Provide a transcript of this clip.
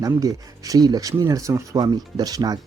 ನಮಗೆ ಶ್ರೀ ಲಕ್ಷ್ಮೀ ನರಸಿಂಹಸ್ವಾಮಿ ದರ್ಶನ.